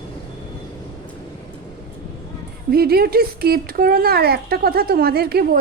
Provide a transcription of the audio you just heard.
ভিডিওটি স্কিপ করো না। আর একটা কথা তোমাদেরকে।